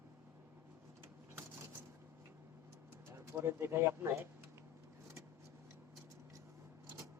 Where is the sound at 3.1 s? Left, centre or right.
Right.